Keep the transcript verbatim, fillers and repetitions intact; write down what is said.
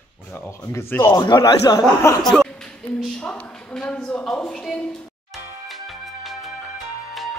Oder auch im Gesicht. Oh Gott, Alter! In Schock und dann so aufstehen.